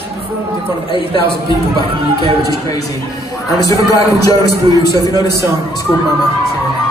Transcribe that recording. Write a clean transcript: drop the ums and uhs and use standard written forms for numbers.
Performed in front of 80,000 people back in the UK, which is crazy. And it's with a guy called Jonas Blue, so if you know this song, it's called Mama. So.